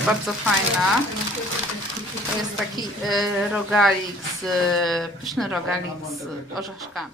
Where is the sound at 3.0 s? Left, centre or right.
Centre.